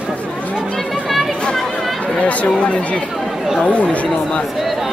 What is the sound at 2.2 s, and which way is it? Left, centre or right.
Speech, left.